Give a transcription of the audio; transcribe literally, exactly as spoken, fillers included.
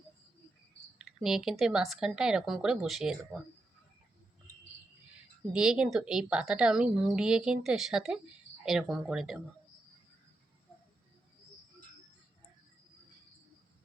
নিয়ে কিন্তু এই মাঝখানটা এরকম করে বসিয়ে দেবো। দিয়ে কিন্তু এই পাতাটা আমি মুড়িয়ে কিন্তু এর সাথে এরকম করে দেব।